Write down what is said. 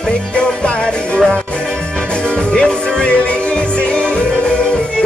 Make your body rock. It's really easy.